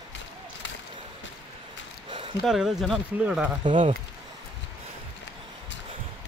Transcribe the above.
ఉంటారు కదా జనాలు ఫుల్ కూడా.